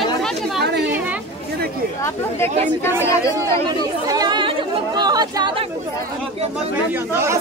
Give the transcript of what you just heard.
ये देखिए आप लोग देखिए सीता मैया जरूर आएगी। आज हम लोग बहुत ज्यादा खुश हैं।